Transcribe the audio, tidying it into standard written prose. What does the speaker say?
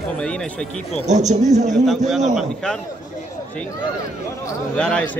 Medina y su equipo que lo están cuidando al Partijard, ¿sí? Dar a ese.